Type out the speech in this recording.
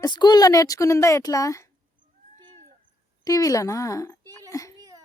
స్కూల్లో నేర్చుకునిందా ఎట్లా? టీవీలోనా?